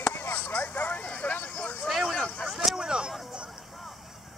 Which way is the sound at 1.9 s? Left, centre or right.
Centre.